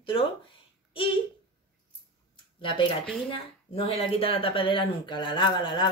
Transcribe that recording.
Y la pegatina no se la quita la tapadera nunca, la lava, la lava.